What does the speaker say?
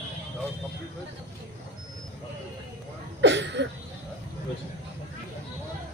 Complete হয়েছে।